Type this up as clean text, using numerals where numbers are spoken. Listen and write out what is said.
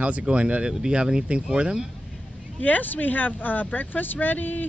How's it going? Do you have anything for them? Yes, we have breakfast ready.